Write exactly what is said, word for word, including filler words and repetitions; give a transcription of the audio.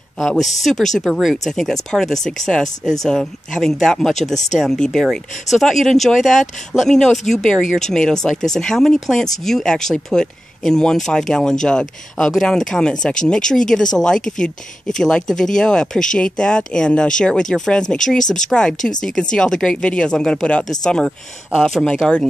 Uh, with super, super roots. I think that's part of the success is, uh, having that much of the stem be buried. So I thought you'd enjoy that. Let me know if you bury your tomatoes like this and how many plants you actually put in one five gallon jug. Uh, go down in the comment section. Make sure you give this a like if you if you like the video. I appreciate that. And, uh, share it with your friends. Make sure you subscribe too so you can see all the great videos I'm gonna put out this summer, uh, from my garden.